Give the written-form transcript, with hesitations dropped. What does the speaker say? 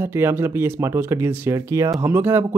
Telegram channel पर ये smart watch का डील शेयर किया। हम लोग यहाँ आपको।